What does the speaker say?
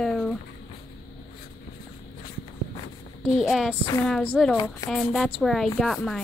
DS when I was little, and that's where I got my